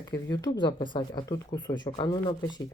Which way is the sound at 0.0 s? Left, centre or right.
Centre.